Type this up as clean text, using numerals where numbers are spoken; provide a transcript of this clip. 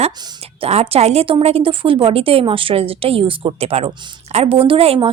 আর চাইলে তোমরা কিন্তু ফুল বডিতে এই ময়শ্চারাইজারটা ইউজ করতে পারো। আর বন্ধুরা, এই